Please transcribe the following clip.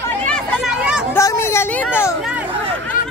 Don Miguelito.